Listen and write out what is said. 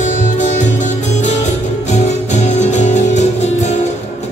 (no speech)